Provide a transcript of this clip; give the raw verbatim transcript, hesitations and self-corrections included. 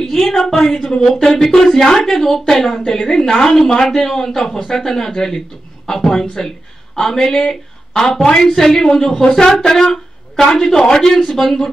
ಏನಪ್ಪ ಇದು ಹೋಗ್ತಾ ಇಲ್ಲ, because ಯಾಕೆ ಅದು ಹೋಗ್ತಾ ಇಲ್ಲ ಅಂತ ಹೇಳಿದ್ರೆ ನಾನು ಮಾಡ್ದೇನೋ ಅಂತ ಹೊಸತನ ಅದ್ರಲ್ಲಿತ್ತು ಆ ಪಾಯಿಂಟ್ಸ್ ಅಲ್ಲಿ. ಆಮೇಲೆ ಆ ಪಾಯಿಂಟ್ಸ್ ಅಲ್ಲಿ ಒಂದು ಹೊಸ ತರ ಕಾಣ್ತಿತ್ತು, ಆಡಿಯನ್ಸ್ ಬಂದ್ಬಿಟ್ಟು.